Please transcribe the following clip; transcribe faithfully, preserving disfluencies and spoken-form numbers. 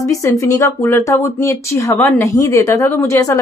भी सिम्फनी का कूलर था वो उतनी अच्छी हवा नहीं देता था, तो मुझे ऐसा